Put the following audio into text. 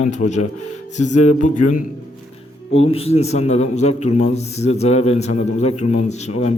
Hoca. Sizlere bugün olumsuz insanlardan uzak durmanız, size zarar veren insanlardan uzak durmanız için olan